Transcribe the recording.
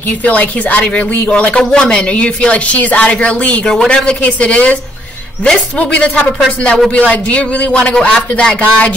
You feel like he's out of your league, or like a woman, or you feel like she's out of your league, or whatever the case it is. This will be the type of person that will be like, do you really want to go after that guy?